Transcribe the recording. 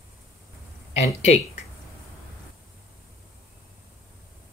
An egg.